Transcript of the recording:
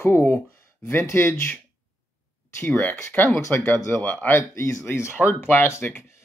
Cool vintage T-Rex. Kind of looks like Godzilla. He's hard plastic.